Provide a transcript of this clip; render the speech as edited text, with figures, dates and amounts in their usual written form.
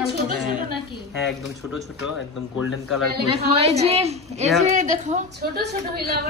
ছোট ছোট নাকি? হ্যাঁ, একদম ছোট ছোট, একদম গোল্ডেন কালার। দেখো এই যে দেখো, ছোট ছোট হইলে আবার।